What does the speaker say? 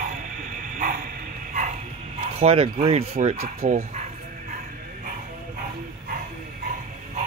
Quite a grade for it to pull.